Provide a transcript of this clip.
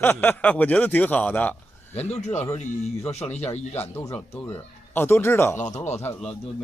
我觉得挺好的。人都知道说，一说上林县驿站都是哦，都知道。老头老太老都。